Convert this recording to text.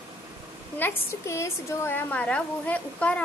Next case जो है हमारा वो है उकाराम।